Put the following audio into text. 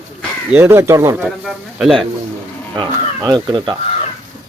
ഏത് കച്ചവടം നടത്തും അല്ലേ? ആ ആ നിൽക്കണട്ടാ.